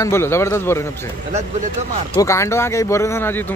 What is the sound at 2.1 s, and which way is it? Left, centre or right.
Speech, centre.